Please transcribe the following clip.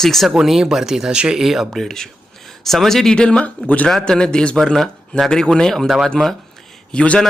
શિક્ષકોની ભરતી થશે એ અપડેટ છે. સમજીએ ડિટેલમાં. ગુજરાત અને દેશભરના નાગરિકોને અમદાવાદમાં યોજાનાર.